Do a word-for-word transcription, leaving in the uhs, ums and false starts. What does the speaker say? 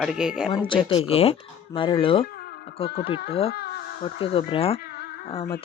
ಅಡುಗೆಗೆ ಮಣ್ಣು ಜೊತೆಗೆ ಮರಳು, ಕೊಕೊಪಿಟ್ಟು, ಕೊಟ್ಟಿಗೆ ಗೊಬ್ಬರ ಮತ್ತು.